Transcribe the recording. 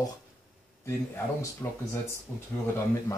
Auch den Erdungsblock gesetzt und höre dann mit meinem